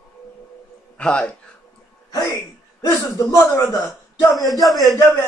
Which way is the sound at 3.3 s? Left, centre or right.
Left.